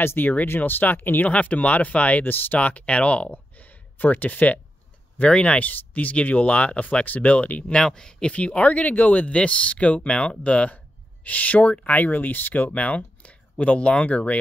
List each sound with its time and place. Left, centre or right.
0.0 s speech: left
7.7 s speech: centre